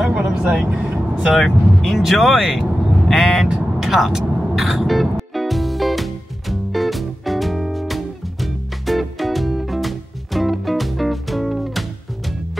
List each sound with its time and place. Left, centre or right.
0.1 s speech: centre
1.4 s speech: centre
3.8 s music: centre